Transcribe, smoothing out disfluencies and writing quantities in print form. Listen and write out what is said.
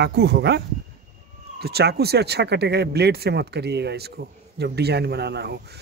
चाकू होगा तो चाकू से अच्छा कटेगा, ब्लेड से मत करिएगा इसको जब डिजाइन बनाना हो।